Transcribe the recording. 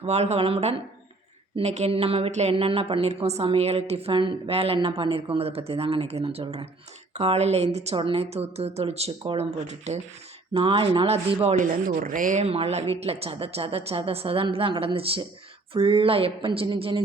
வாழ்க வளமுடன். இன்றைக்கி நம்ம வீட்டில் என்னென்ன பண்ணியிருக்கோம், சமையல், டிஃபன், வேலை என்ன பண்ணியிருக்கோங்கிறத பற்றி தாங்க இன்றைக்கி நான் சொல்கிறேன். காலையில் எழுந்திரிச்ச உடனே தூத்து தெளித்து கோலம் போட்டுட்டு, 4 நாளாக தீபாவளியிலேருந்து ஒரே மழை, வீட்டில் சத சத சத சதன்னு தான் கிடந்துச்சு. ஃபுல்லாக எப்போ சின்ன சின்ன.